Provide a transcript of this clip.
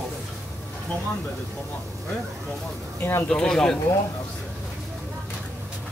تومان بده، تومان. تومان. اینم دو تا ژامبون.